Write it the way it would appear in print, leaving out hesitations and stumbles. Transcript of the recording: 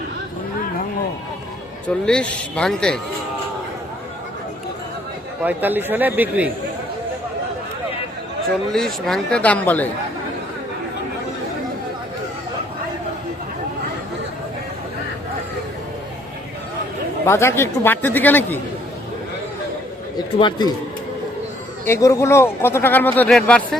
40 ভাঙতে, 45 হলে বিক্রি। 40 ভাঙতে দাম বলে। বাজার কি একটু বাড়তির দিকে নাকি? একটু বাড়তি। এই গরুগুলো কত টাকার মতো রেট বাড়ছে?